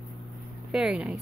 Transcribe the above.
Very nice.